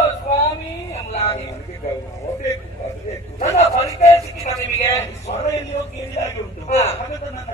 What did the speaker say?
ಸ್ವಾಮಿ ಎಂಬುದಾಗಿ. ನನಗೆ ಗೌರವ ಬೇಕು, ಅದು ಬೇಕು. ನನ್ನ ಪರಿಚಯ ಸಿಕ್ಕಿತ ನಿಮಗೆ? ಸ್ವರ ಎಲ್ಲಿಯೋ ಕೇಳಿದಾಗೆ ಉಂಟು. ಹಾಗಂತ ನನ್ನ.